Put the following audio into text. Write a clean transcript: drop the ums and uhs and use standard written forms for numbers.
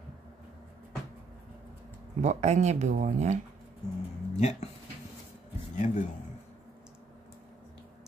Bo E nie było, nie? Nie. Nie było.